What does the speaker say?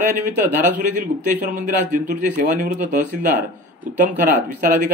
निमित्त धारासूर येथील गुप्तेश्वर मंदिरात जिंतूरचे सेवानिवृत्त तहसीलदार उत्तम खरात, विस्तार अधिकारी.